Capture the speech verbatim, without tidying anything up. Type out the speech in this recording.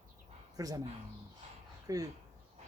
그러잖아요. 그.